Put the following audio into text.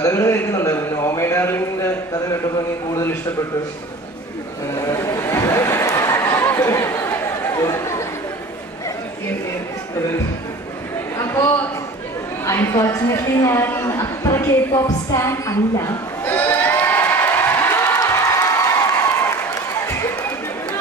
കഥകൾ കേൾക്കുന്നുണ്ടായിരുന്നു. പിന്നെ ഓ my ഡാർലിംഗിന്റെ കഥ കേട്ടപ്പോൾ എനിക്ക് കൂടുതൽ ഇഷ്ടപ്പെട്ടു. അപ്പോ അൺഫോർച്ചുനേറ്റ്ലി ഞാൻ അത്ര K-pop Stan അല്ല.